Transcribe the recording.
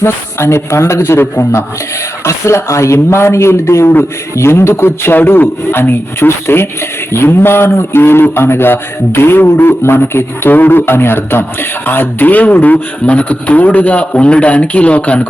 Christmas అనే పండగ జరుపుకున్నాం. అసలు ఆ ఇమ్మానుయేలు దేవుడు ఎందుకు వచ్చాడు అని చూస్తే, ఇమ్మానుయేలు అనగా దేవుడు మనకి తోడు అని అర్థం. ఆ దేవుడు మనకు తోడుగా ఉండడానికి లోకానికి.